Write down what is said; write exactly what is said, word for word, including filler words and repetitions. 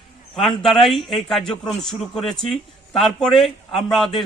Fund দ্বারাই এই কার্যক্রম শুরু করেছি। তারপরে আমাদের।